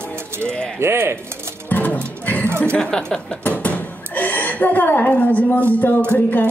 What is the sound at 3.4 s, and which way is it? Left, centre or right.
Speech, left.